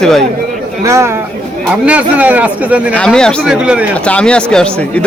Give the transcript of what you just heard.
ভাই। না, আপনি আসছেন আর আজকে জানি না। আমি আসছি। আচ্ছা, আমি আজকে আসছি।